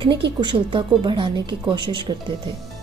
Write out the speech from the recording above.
लिखने की कुशलता को बढ़ाने की कोशिश करते थे।